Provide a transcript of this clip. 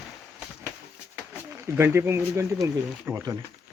ઘંટી પર મૂકી, ઘંટી પર મૂકી દો. વાંધો નહીં.